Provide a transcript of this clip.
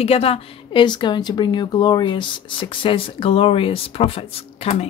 Together is going to bring you glorious success, glorious profits coming.